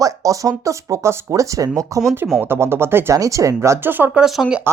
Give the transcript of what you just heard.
অসন্তোষ প্রকাশ করেছিলেন মুখ্যমন্ত্রী মমতা বন্দ্যোপাধ্যায়। জানিয়েছিলেন, রাজ্য সরকারের সঙ্গে।